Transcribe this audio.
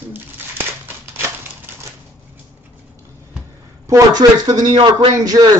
Portraits for the New York Rangers,